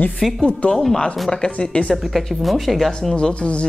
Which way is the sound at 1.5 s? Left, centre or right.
Left.